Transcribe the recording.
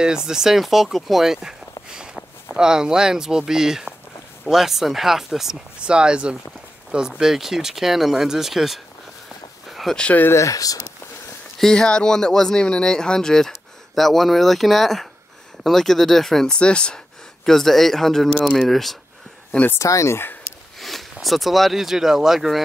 Is the same focal point lens will be less than half the size of those big, huge Canon lenses, because let's show you this. He had one that wasn't even an 800, that one we were looking at, and look at the difference. This goes to 800 millimeters and it's tiny. So it's a lot easier to lug around.